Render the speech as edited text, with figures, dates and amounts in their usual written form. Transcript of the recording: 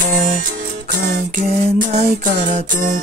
う関係ないから。